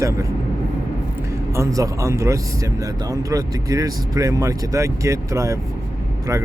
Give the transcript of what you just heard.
İşləmir. Ancaq Android sistemlərdə. Androiddə girirsiniz Play Marketə, Get Drive.